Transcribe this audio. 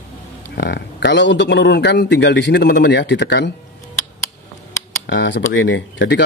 Nah, kalau untuk menurunkan tinggal di sini teman-teman ya, ditekan. Nah, seperti ini. Jadi